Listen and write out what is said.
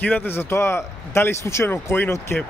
Секирате за тоа дали случајно коинот ќе